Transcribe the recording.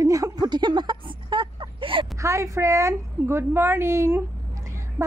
ধুনীয়া পুঠি মাছ। Hi friend, good morning.